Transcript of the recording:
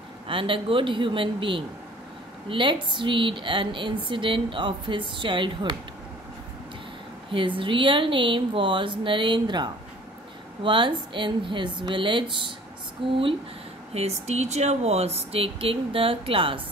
And a good human being. Let's read an incident of his childhood. His real name was Narendra. Once in his village school, his teacher was taking the class.